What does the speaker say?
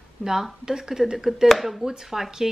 Da? Uitați cât de drăguț fac ei.